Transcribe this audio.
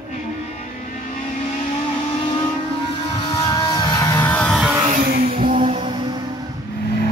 (no speech)